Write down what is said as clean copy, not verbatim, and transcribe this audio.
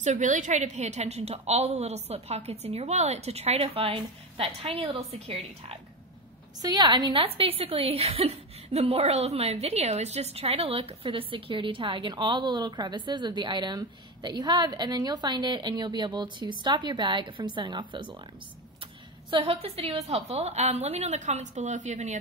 So really try to pay attention to all the little slip pockets in your wallet to try to find that tiny little security tag. So yeah, I mean, that's basically the moral of my video, is just try to look for the security tag in all the little crevices of the item that you have, and then you'll find it and you'll be able to stop your bag from setting off those alarms. So I hope this video was helpful. Let me know in the comments below if you have any